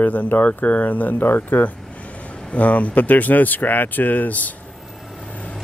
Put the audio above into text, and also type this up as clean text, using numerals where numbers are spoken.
Then darker, and then darker. But there's no scratches.